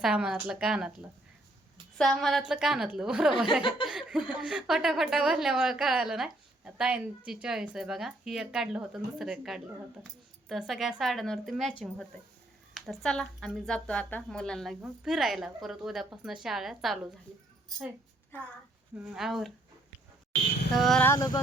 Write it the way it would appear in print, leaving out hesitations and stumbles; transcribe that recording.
सामानातलं कानातलं, सामानातलं कानातलं, बरोबर आहे. फटाफटा बोलल्यामुळे कळालं नाही. ताईंची चॉईस आहे बघा. ही एक काढलं होतं, दुसरं एक काढलं होतं, तर सगळ्या साड्यांवरती मॅचिंग होतंय. तर चला, आम्ही जातो आता मुलांना घेऊन फिरायला. परत उद्यापासून शाळा चालू झाली होय. आवर. तर आलो बघ.